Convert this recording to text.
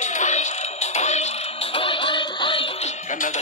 Kannada.